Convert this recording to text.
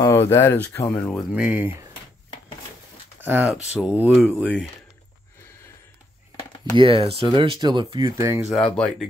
Oh, that is coming with me. Absolutely. Yeah, so there's still a few things that I'd like to